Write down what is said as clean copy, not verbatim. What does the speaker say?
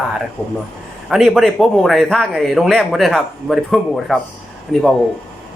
อาดนะครับผมเนาะอันนี้บ่ได้โปรโมทในทางไอ้โรงแรมบ่ได้ครับบ่ได้โปรโมทครับ อันนี้เว้า